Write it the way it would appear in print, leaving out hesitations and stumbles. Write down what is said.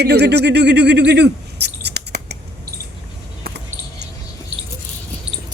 Kitu, kitu, kitu, kitu, kitu, kitu.